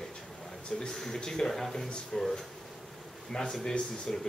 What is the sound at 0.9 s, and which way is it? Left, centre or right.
A man's voice, centre.